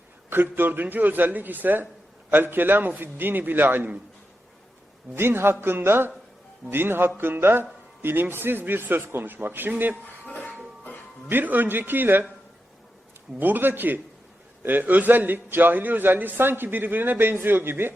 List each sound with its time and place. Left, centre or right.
0.3 s a man's voice: right
5.1 s a man's voice: right
11.3 s a man's voice: right
13.4 s a man's voice: right